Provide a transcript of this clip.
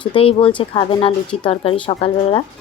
কিছুতেই বলছে খাবে না লুচি তরকারি সকালবেলা।